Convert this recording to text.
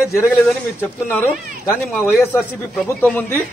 జరగలేదని మీరు చెప్తున్నారు. కానీ మా వైఎస్ఆర్సీపీ ప్రభుత్వం ఉంది.